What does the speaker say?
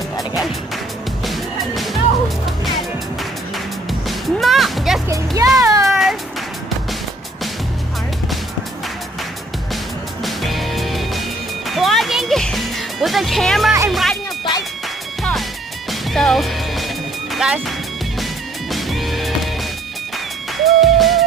That again. No, just kidding. Yours. Vlogging with a camera and riding a bike is hard. So, guys.